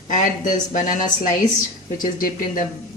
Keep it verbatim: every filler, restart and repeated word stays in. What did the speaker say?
Add this banana slice which is dipped in the